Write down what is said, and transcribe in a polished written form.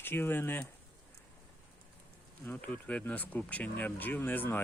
Щілини. Ну, тут видно скупчення бджіл, не знаю.